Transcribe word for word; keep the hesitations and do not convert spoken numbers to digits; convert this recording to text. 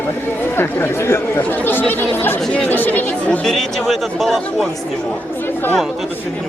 Уберите вы этот балахон с него. Вон, вот эту фигню.